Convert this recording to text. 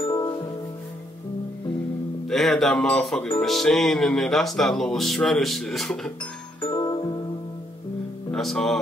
They had that motherfucking machine in there. That's that little shredder shit. That's hard.